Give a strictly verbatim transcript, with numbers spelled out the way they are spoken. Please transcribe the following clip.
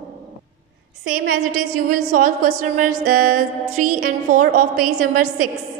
Same as it is, you will solve question number uh, three and four of page number six.